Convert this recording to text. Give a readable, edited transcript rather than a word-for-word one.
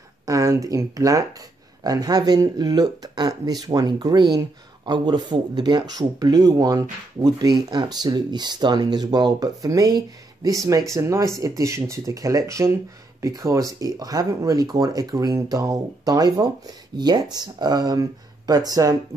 and in black. And having looked at this one in green, I would have thought the actual blue one would be absolutely stunning as well. But for me, this makes a nice addition to the collection because I haven't really got a green dial diver yet. But